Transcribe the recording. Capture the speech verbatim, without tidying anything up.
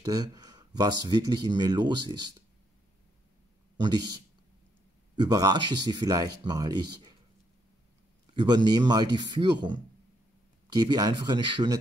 Was wirklich in mir los ist. Und ich überrasche sie vielleicht mal, ich übernehme mal die Führung, gebe ihr einfach eine schöne